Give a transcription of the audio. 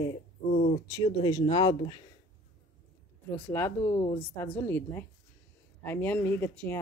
O tio do Reginaldo trouxe lá dos Estados Unidos, né? Aí minha amiga tinha.